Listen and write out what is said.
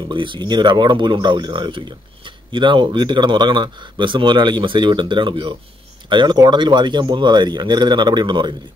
ഉപദേശിക്കും. ഇങ്ങനെ ഒരു അപകടം പോലും ഉണ്ടാവില്ല എന്ന് ആലോചിക്കാം. ഇതാ വീട്ടിൽ കിടന്ന് ഉറങ്ങണ ബസ് മുതലാളിക്ക് മെസ്സേജ് പോയിട്ട് എന്തിനാണ് ഉപയോഗം? അയാൾ കോടതിയിൽ വാദിക്കാൻ പോകുന്നത് അതായിരിക്കും. അങ്ങേർക്കെതിരെ നടപടി ഉണ്ടെന്ന് പറയുന്നില്ലേ?